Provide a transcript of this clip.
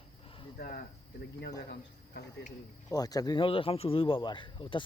যেটা গ্রিন হাউসের কাম কালকে থেকে শুরু। ও আচ্ছা, গ্রিন হাউসের কাম শুরু হইব আবার। ওটা।